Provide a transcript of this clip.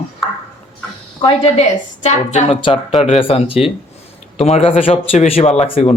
কয়টা ড্রেস? ওর জন্য চারটা ড্রেস আনছি। তোমার কাছে সবচেয়ে বেশি ভালো লাগছে কোনটা?